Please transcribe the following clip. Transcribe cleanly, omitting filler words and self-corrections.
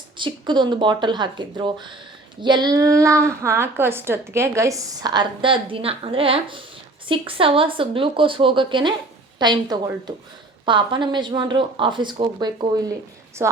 ಚಿಕ್ಕದೊಂದು bottle ಹಾಕಿದ್ರು. ಎಲ್ಲ ಹಾಕೋಷ್ಟೊತ್ತಿಗೆ guys ಅರ್ಧ ದಿನ, ಅಂದರೆ 6 ಅವರ್ಸ್ ಗ್ಲೂಕೋಸ್ ಹೋಗೋಕ್ಕೇ ಟೈಮ್ ತೊಗೊಳ್ತು. ಪಾಪ ನಮ್ಮ ಯಜಮಾನ್ರು ಆಫೀಸ್ಗೆ ಹೋಗಬೇಕು ಇಲ್ಲಿ. ಸೊ.